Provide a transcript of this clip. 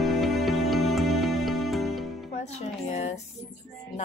Question is.